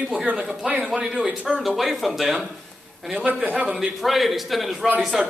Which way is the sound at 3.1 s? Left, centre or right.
Right.